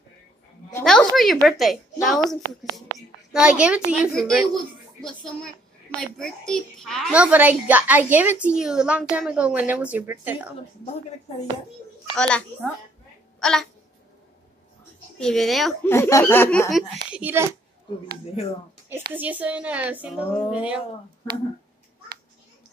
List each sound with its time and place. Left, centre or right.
0.7 s a sound: centre
1.1 s a child's voice: centre
3.3 s a child's voice: centre
12.2 s a child's voice: centre
13.4 s a sound: centre
15.1 s a child's voice: centre
19.1 s a child's voice: centre